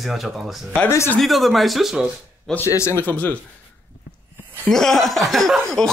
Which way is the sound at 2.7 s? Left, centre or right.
Left.